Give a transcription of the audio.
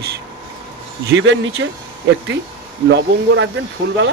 জিভের নিচে একটি লবঙ্গ রাখবেন ফুলবালা।